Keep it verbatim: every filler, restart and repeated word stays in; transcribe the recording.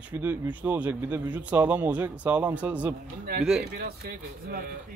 Güçlü, güçlü olacak. Bir de vücut sağlam olacak. Sağlamsa zıp. Bir de Bunun erkeği biraz şeydi. E,